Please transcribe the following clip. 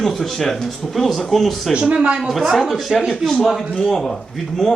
14 червня вступило в законну силу. Що ми маємо право на 20 червня такі пішла умови. відмова. Відмова.